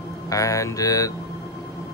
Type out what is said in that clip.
And.